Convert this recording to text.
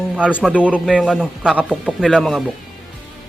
Halos madurog na yung ano, kakapukpok nila mga bok.